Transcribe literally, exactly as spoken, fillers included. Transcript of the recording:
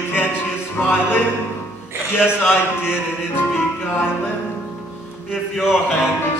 Catch you smiling? Yes, I did, and it's beguiling. If your hand is